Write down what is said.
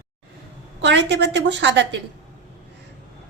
কড়াইতে এবার দেবো সাদা তেল।